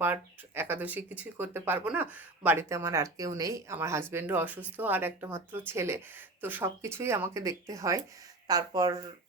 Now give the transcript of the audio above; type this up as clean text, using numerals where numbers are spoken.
পাঠ একাদশী কিছুই করতে পারবো না। বাড়িতে আমার আর কেউ নেই, আমার হাজব্যান্ডও অসুস্থ, আর একটা মাত্র ছেলে, তো সব কিছুই আমাকে দেখতে হয়। তারপর।